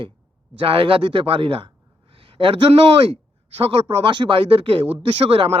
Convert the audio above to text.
জায়গা দিতে পারি না। এর জন্যই সকল প্রবাসী ভাইদেরকে উদ্দেশ্য করে আমার।